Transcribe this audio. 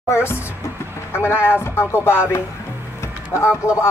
First, I'm going to ask Uncle Bobby, the uncle of